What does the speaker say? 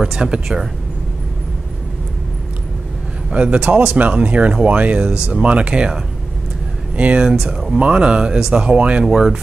Temperature. The tallest mountain here in Hawaii is Mauna Kea. And mana is the Hawaiian word